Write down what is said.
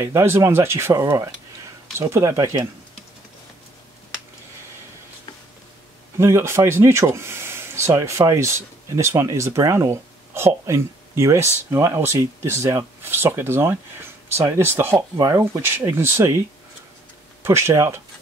Those are the ones that actually fit alright. So I'll put that back in. And then we've got the phase and neutral. So phase in this one is the brown, or hot in US, right? Obviously this is our socket design. So this is the hot rail, which you can see pushed out.